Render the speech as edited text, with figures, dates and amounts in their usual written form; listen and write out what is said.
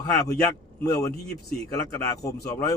5 พยัคฆ์เมื่อวันที่ 24 กรกฎาคม